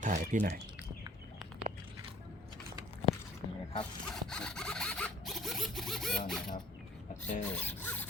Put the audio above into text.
ถ่ายพี่หน่อย นี่นะครับ นะครับพัตเตอร์